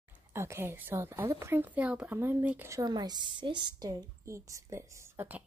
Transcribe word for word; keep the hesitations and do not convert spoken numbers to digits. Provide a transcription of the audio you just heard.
Okay, so the other prank failed, but I'm gonna make sure my sister eats this. Okay.